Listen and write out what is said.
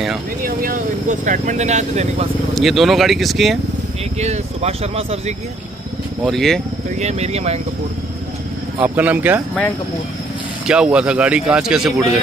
नहीं, हम यहाँ इनको स्टेटमेंट देने आए थे दैनिक भास्कर। ये दोनों गाड़ी किसकी है? एक ये सुभाष शर्मा सर जी की है और ये? तो ये मेरी है, मयंक कपूर। आपका नाम क्या है? मयंक कपूर। क्या हुआ था, गाड़ी कांच कैसे फूट गए?